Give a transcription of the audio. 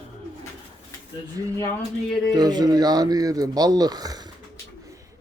Gözün yağını yeri. Gözünü yağını yedim. Ballık.